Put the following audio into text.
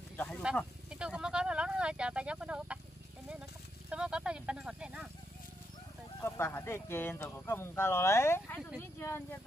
Cái tôi có có nó nó chờ bà giáo con đâu bà. Nó có bà bà hỏi này nó. Có bà hả để trên rồi có mùng cá lò đấy.